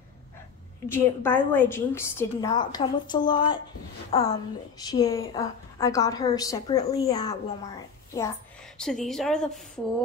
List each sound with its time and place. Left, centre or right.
0.8 s a woman's voice: centre
8.7 s a woman's voice: centre